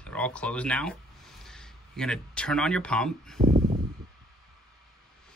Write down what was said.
They're all closed now. You're gonna turn on your pump.